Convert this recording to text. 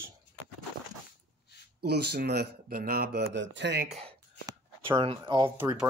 Loosen the knob of the tank, turn all three